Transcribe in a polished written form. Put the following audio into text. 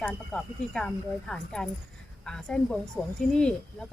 การประกอบพิธีกรรมโดยผ่านการ เส้นบวงสรวงที่นี่แล้ว